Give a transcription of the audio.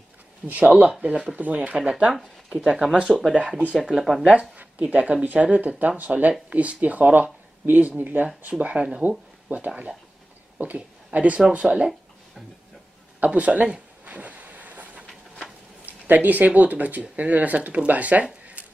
InsyaAllah dalam pertemuan yang akan datang, kita akan masuk pada hadis yang ke-18. Kita akan bicara tentang solat istikharah biiznillah subhanahu wa ta'ala. Okey, ada seorang soalan? Apa soalannya? Tadi saya baru terbaca dalam satu perbahasan.